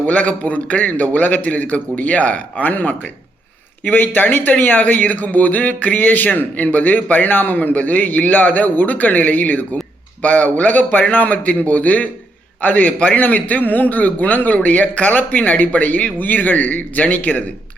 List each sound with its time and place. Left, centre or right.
0.1 s a man's voice: left